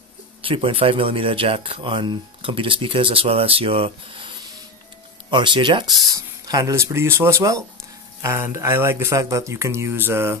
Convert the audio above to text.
3.5mm jack on computer speakers as well as your RCA jacks. Handle is pretty useful as well, and I like the fact that you can use a